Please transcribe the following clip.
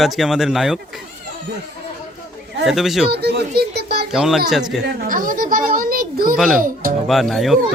আজকে আমাদের নায়ক, তাই তো বিশু, কেমন লাগছে আজকে? আমাদের বাড়ি অনেক খুব ভালো। বাবা নায়ক।